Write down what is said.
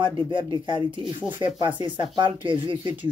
De beurre de karité, il faut faire passer ça, parle tes vœux que tu.